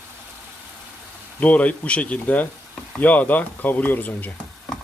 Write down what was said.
Doğrayıp bu şekilde yağda kavuruyoruz önce.